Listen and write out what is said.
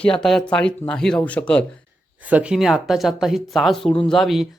आता या चाळीत नाही राहू शकत. सखीने आत्ताच्या आत्ता ही चाळ सोडून जावी.